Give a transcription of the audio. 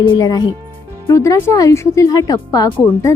केलेला नाही. रुद्राच्या आयुष्यातील हा टप्पा कोणता?